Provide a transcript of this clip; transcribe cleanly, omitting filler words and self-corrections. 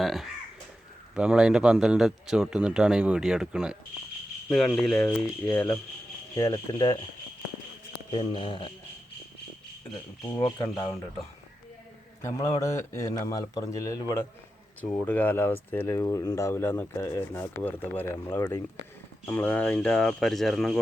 അപ്പോൾ നമ്മളതിന്റെ പന്തലിന്റെ ചോട്ട് നിന്നിട്ടാണ് ഈ വീഡിയോ എടുക്കുന്നത്. ഇത് കണ്ടില്ലേ, ഈ ഏലത്തിന്റെ പിന്നെ ഇത് പൂവൊക്കെ ഉണ്ടാവുന്നുണ്ട് കേട്ടോ. നമ്മളവിടെ പിന്നെ മലപ്പുറം ജില്ലയിൽ ഇവിടെ ചൂട് കാലാവസ്ഥയിൽ ഉണ്ടാവില്ല എന്നൊക്കെ എന്നൊക്കെ വെറുതെ പറയാം. നമ്മളവിടെയും നമ്മൾ അതിന്റെ ആ പരിചരണം.